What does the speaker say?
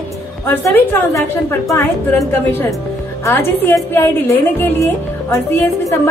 और सभी ट्रांजैक्शन पर पाएं तुरंत कमीशन। आज ही CSP ID लेने के लिए और CSP।